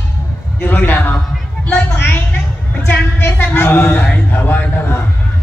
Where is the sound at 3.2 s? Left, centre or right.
Left.